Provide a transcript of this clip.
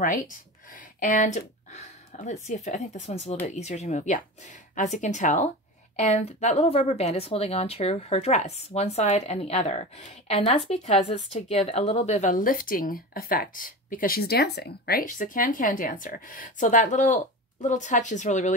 Right? And let's see if I think this one's a little bit easier to move. Yeah, as you can tell. And that little rubber band is holding on to her dress, one side and the other. And that's because it's to give a little bit of a lifting effect because she's dancing, right? She's a Cancan dancer. So that little touch is really, really